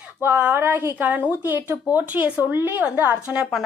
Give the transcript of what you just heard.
வாராகிக்கான 108 போற்றியை சொல்லி வந்து அர்ச்சனை பண்ண.